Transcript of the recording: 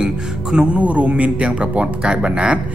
ក្នុងនោះរួមមានទាំងប្រព័ន្ធផ្កាយបាណាត។